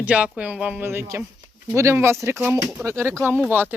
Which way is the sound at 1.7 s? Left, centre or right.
Right.